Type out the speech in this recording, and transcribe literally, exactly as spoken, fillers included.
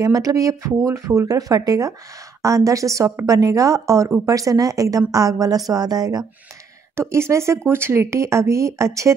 मतलब ये फूल फूल कर फटेगा, अंदर से सॉफ्ट बनेगा और ऊपर से ना एकदम आग वाला स्वाद आएगा। तो इसमें से कुछ लिट्टी अभी अच्छे।